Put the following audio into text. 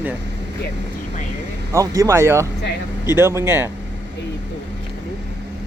เนี่ย เปลี่ยนกี่ใหม่เลย เอากี่ใหม่เหรอ ใช่ครับ กี่เดิมเป็นไง ไอ้ตูดทะลุ